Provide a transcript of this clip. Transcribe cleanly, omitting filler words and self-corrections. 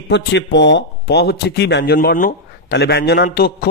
হচ্ছে প, প হচ্ছে কি ব্যঞ্জন বর্ণ, তাহলে ব্যঞ্জনান্ত অক্ষর।